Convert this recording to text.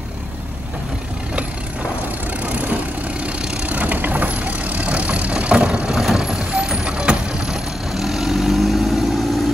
(no speech)